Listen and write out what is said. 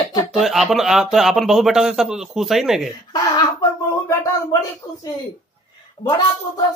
तो अपन बहू बेटा से सब खुश है ना गे? हाँ, अपन बहू बेटा से बड़ी खुशी। बड़ा पुतोह।